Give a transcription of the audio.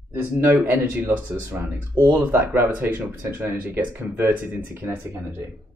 There's no energy lost to the surroundings. All of that gravitational potential energy gets converted into kinetic energy.